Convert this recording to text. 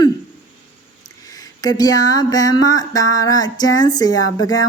ကဗျာ ဗမ္မသာရကျမ်းဆရာ ပုဂံ